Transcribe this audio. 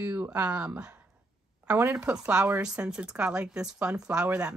I wanted to put flowers since it's got like this fun flower that